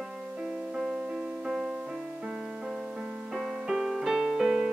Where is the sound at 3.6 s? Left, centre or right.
Centre.